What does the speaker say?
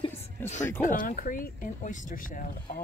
It's pretty cool. Concrete and oyster shell.